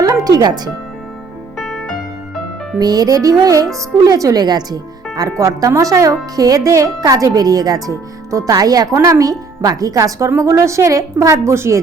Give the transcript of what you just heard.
বললাম ঠিক আছে। মেয়ে রেডি হয়ে স্কুলে চলে গেছে, আর কর্তামশাইও খেয়ে দিয়ে কাজে বেরিয়ে গেছে। তো তাই এখন আমি বাকি কাজকর্মগুলো সেরে ভাত বসিয়ে।